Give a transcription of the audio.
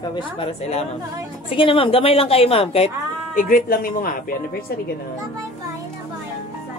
Wish para sa ila, ma'am. Sige na, ma'am, gamay lang kay ma'am. Kahit i-greet lang nimo nga happy anniversary gano'n. Bye bye bye.